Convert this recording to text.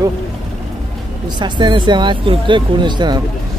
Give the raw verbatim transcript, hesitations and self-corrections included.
Yo'q. Bu состояние si ham aytib turibdi, ko'rinishdan ham.